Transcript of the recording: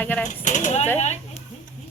রাখছি।